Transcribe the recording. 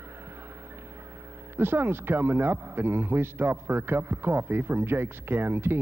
The sun's coming up, and we stop for a cup of coffee from Jake's Canteen.